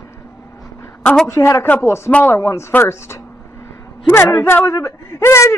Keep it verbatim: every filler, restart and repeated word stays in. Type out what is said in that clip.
I hope she had a couple of smaller ones first. You imagine if that was a, imagine.